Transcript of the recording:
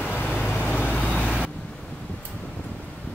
(no speech)